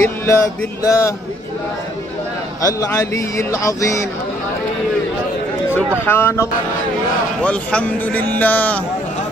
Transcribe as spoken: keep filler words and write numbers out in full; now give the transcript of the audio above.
Illa billah al-aliyyil azim. Subhanallah walhamdulillah.